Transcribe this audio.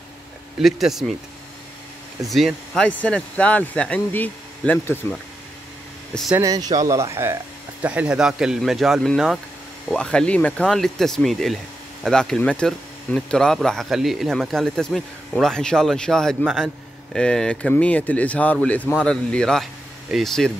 للتسميد. زين، هاي السنة الثالثة عندي لم تثمر. السنة إن شاء الله راح أفتح لها ذاك المجال من هناك وأخليه مكان للتسميد إلها، هذاك المتر من التراب راح أخليه لها مكان للتسميد، وراح إن شاء الله نشاهد معا كمية الإزهار والإثمار اللي راح يصير.